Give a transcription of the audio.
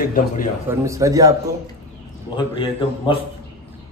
एकदम बढ़िया। और मिश्रा जी आपको? बहुत बढ़िया, एकदम मस्त।